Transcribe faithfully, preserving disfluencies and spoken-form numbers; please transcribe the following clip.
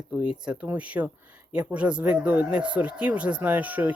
Тому що як уже звик до одних сортів, вже знаєш, що.